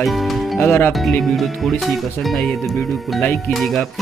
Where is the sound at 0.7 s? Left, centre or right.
Left.